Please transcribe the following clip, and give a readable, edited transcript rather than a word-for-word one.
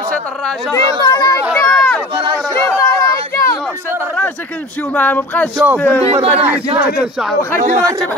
مشات الراجا، مشات الراجا كنمشيو معاها، ما بقاش. شوف واخا يديروها حتى.